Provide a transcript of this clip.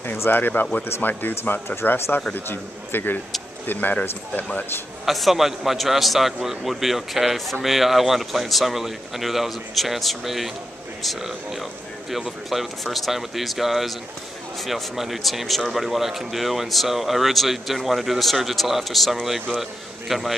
Anxiety about what this might do to my draft stock, or did you figure it didn't matter that much? I thought my draft stock would be okay. For me, I wanted to play in Summer League. I knew that was a chance for me to be able to play with the first time with these guys and for my new team, show everybody what I can do. And so I originally didn't want to do the surgery until after Summer League, but again, my